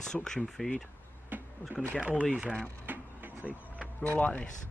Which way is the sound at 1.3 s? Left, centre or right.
Right.